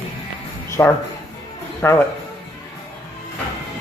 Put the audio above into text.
Charlotte.